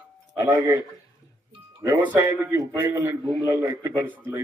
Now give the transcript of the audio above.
అలాగే వ్యవసాయానికి ఉపయోగం లేని భూములలో ఎట్టి పరిస్థితుల్లో.